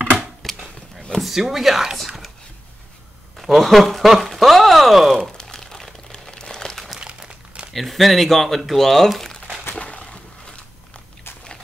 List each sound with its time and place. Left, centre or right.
0.4 s a sound: centre
1.4 s speech: centre
2.0 s whispering: centre
3.3 s speech: centre
5.4 s crumpling: centre
7.0 s crumpling: right
7.7 s speech: centre
9.8 s a sound: left